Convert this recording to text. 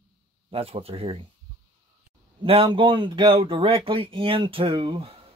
That's what they're hearing. Now I'm going to go directly into